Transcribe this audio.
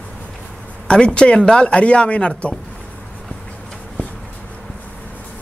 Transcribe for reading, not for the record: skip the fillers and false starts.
அவிச்சை என்றால் அறியாமைன்னு அர்த்தம்.